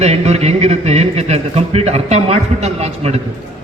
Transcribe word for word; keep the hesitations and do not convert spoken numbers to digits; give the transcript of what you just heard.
ಎಂಡ್ವರೆಗೆ ಹೆಂಗಿರುತ್ತೆ, ಏನು ಕತೆ ಅಂತ ಕಂಪ್ಲೀಟ್ ಅರ್ಥ ಮಾಡಿಸ್ಬಿಟ್ಟು ನಾನು ಲಾಂಚ್ ಮಾಡಿದ್ದು.